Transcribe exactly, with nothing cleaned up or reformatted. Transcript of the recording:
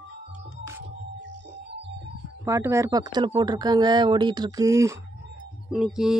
பாட்டு வேறு பக்கத்தில் போட்டிருக்காங்க, ஓடிட்டுருக்கு இன்னைக்கு.